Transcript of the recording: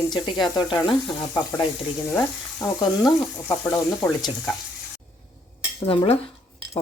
ചട്ടിക്കകത്തോട്ടാണ് പപ്പടം ഇട്ടിരിക്കുന്നത്. നമുക്കൊന്ന് പപ്പടം ഒന്ന് പൊള്ളിച്ചെടുക്കാം. അപ്പോൾ നമ്മൾ